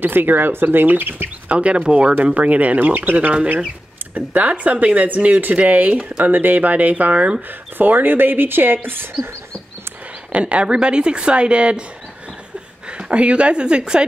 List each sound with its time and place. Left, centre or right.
0.0 s speech: right
1.5 s speech: right
2.3 s speech: right
6.3 s speech: right
7.7 s speech: right
10.3 s a woman's voice: right
12.9 s a woman's voice: right